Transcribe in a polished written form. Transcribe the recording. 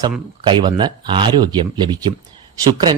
കൈവന്ന് ആരോഗ്യം ലഭിക്കും. ശുക്രൻ.